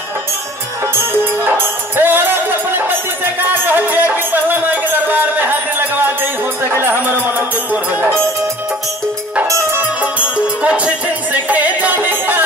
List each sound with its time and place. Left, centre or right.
0.9 s music: right
9.8 s music: right